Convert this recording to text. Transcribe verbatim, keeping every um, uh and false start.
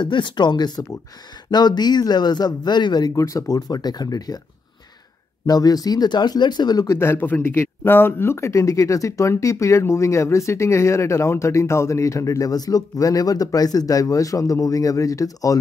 The strongest support. Now these levels are very, very good support for Tech hundred here. Now we have seen the charts. Let's have a look with the help of indicator. Now look at indicators. The twenty period moving average sitting here at around thirteen thousand eight hundred levels. Look, whenever the price is diverged from the moving average, it is always